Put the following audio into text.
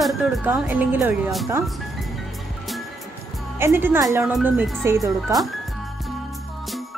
ചേർത്ത് കൊടുക്കാം, അല്ലെങ്കിൽ ഒഴിവാക്കാം. എന്നിട്ട് നല്ലോണം ഒന്ന് മിക്സ് ചെയ്ത് കൊടുക്കാം.